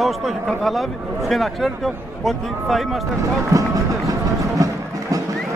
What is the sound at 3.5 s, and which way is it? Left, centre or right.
Run, right.